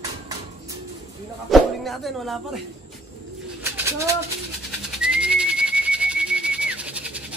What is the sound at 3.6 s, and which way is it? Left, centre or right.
Bird, centre.